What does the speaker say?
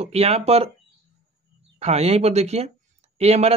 यहाँ पर, हाँ यहीं पर देखिए, ये हमारा।